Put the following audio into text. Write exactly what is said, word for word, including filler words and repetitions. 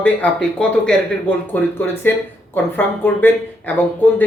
আপনি কত ক্যারেটের গোল্ড খরিদ করেছেন কনফার্ম করবেন এবং কোন।